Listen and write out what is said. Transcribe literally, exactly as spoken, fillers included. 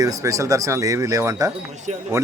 Special దర్శనాలు ఏమీ లేవంట. ఓన్లీ.